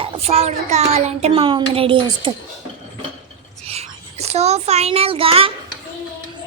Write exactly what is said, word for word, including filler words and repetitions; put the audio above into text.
Powder కావాలంటే మా mummy ready చేస్తుంది. సో ఫైనల్గా.